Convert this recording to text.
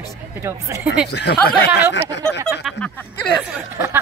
The dubs. Give me this one.